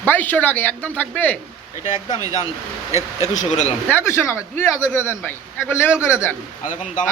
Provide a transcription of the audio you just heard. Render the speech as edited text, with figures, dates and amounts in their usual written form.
2200 টাকা একদম থাকবে। এটা একদমই যান, 2100 করে দিলাম। 2100 না ভাই, 2000 করে দেন ভাই, একবার লেভেল করে দেন। আর এখন দাম।